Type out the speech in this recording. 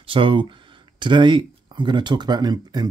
So today I'm going to talk about an